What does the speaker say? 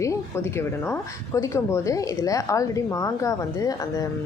கொதிக்க விடணும். கொதிக்கும் போது இதில் ஆல்ரெடி மாங்காய் வந்து அந்த